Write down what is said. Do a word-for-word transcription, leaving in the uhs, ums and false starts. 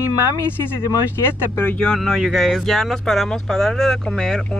Mi mami sí se tomó siesta, pero yo no, you guys. Ya nos paramos para darle de comer.